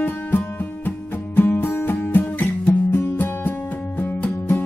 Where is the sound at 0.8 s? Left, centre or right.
Left.